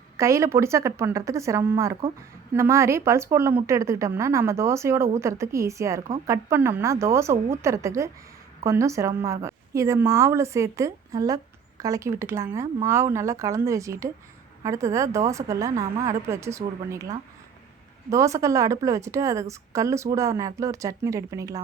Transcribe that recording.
கையில் பொடிசாக கட் பண்ணுறதுக்கு சிரமமாக இருக்கும். இந்த மாதிரி பல்ஸ் போடில் முட்டை எடுத்துக்கிட்டோம்னா நம்ம தோசையோடு ஊற்றுறதுக்கு ஈஸியாக இருக்கும். கட் பண்ணோம்னா தோசை ஊற்றுறதுக்கு கொஞ்சம் சிரமமாக இருக்கும். இதை மாவில் சேர்த்து நல்லா கலக்கி விட்டுக்கலாங்க. மாவு நல்லா கலந்து வச்சுக்கிட்டு அடுத்ததாக தோசைக்கல்லை நாம் அடுப்பில் வச்சு சூடு பண்ணிக்கலாம். தோசைக்கல்லை அடுப்பில் வச்சுட்டு அதுக்கு கல் சூடாகிற நேரத்தில் ஒரு சட்னி ரெடி பண்ணிக்கலாம்.